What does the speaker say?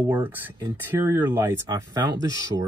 Works interior lights. I found the short.